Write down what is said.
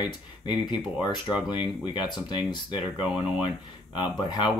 Maybe people are struggling. We got some things that are going on, but how